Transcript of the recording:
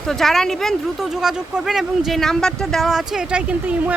তো যারা নেবেন দ্রুত যোগাযোগ করবেন এবং যে নাম্বারটা দেওয়া আছে এটাই কিন্তু ইমো।